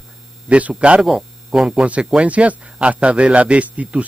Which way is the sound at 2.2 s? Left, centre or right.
Right.